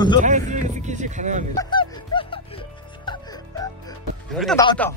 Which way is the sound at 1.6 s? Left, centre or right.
Centre.